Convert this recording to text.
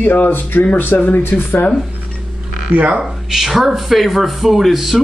Dreamer 72 Femme. Yeah. Her favorite food is